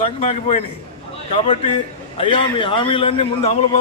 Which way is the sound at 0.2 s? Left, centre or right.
Left.